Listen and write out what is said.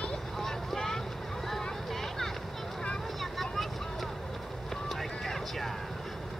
I gotcha.